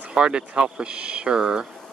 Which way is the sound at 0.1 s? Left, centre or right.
Right.